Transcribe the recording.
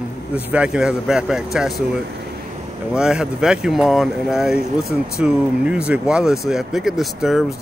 This vacuum that has a backpack attached to it. And when I have the vacuum on and I listen to music wirelessly, I think it disturbs